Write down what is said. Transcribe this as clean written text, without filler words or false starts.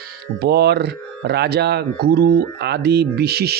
বর, রাজা, গুরু আদি বিশিষ্ট।